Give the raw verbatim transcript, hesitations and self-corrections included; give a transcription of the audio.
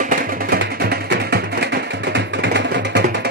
(no speech)